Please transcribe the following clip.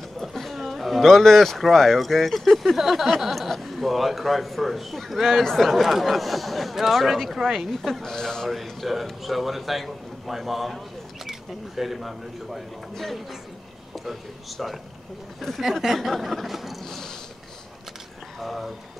Don't let us cry, okay? Well, I cry first. We're already crying. I already, so I want to thank my mom. خیلی ممنون که اومدید. Okay, start it.